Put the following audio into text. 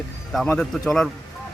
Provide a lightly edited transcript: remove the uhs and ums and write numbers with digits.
তা আমাদের তো চলার।